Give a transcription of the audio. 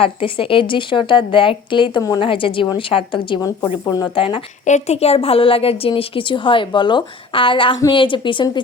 হাঁটতেছে। এই দৃশ্যটা দেখলেই তো মনে হয় যে জীবন সার্থক, জীবন পরিপূর্ণ, তাই না? এর থেকে আর ভালো লাগার জিনিস কিছু হয় বলো? আর আমি এই যে পিছন।